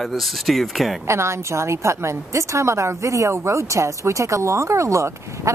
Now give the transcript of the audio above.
This is Steve King. And I'm Johnnie Putman. This time on our video road test, we take a longer look at